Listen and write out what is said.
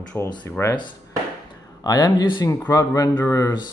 Controls the rest. I am using CrowdRenderer's